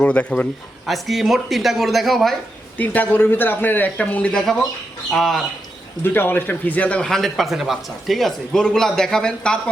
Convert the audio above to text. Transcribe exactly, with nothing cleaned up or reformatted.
গরু দেখাবেন? আজকে মোট তিনটা গরু দেখাবো ভাই। তিনটা গরুর ভিতরে আপনার একটা মুন্ডি দেখাবো আর দুইটা হলস্টাইন ফ্রিজিয়ান দেখাবো, হান্ড্রেড পার্সেন্টের বাচ্চা, ঠিক আছে? গরুগুলা দেখাবেন তারপর।